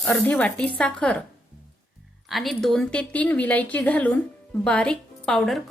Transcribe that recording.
अर्धी वाटी साखर आणि 2 ते 3 विलायची घालून बारीक पावडर.